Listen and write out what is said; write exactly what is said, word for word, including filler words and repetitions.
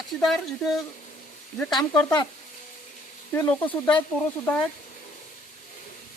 साक्षीदार इथे जे काम करतात ते लोकसुद्धा आहेत, पोरंसुद्धा आहेत.